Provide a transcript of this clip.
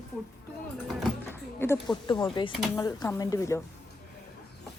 ഇത് പൊട്ടുമോ ഗൈസ്? നിങ്ങൾ comment below.